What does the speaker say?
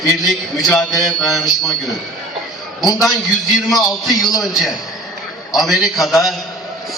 Birlik, Mücadele, Dayanışma Günü. Bundan 126 yıl önce Amerika'da.